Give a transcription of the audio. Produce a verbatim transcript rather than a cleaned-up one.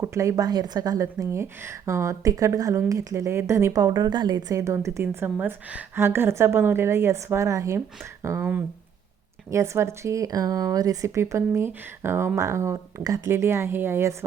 कुठलाही बाहेरचा घालत नाही आहे. तिखट घालून घेतलेलं आहे. धनी पावडर घालायचं आहे दोन ते तीन चम्मच. हा घरचा बनवलेला यसवार आहे. यसवारची रेसिपी पण मी मा घातलेली आहे. या यसवार.